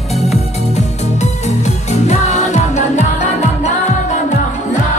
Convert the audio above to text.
Na na na na na na na na.